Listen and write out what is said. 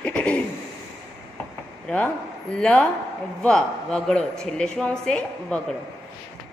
ર લ વ, વગડો. છેલ્લે શું આવશે? વગડો.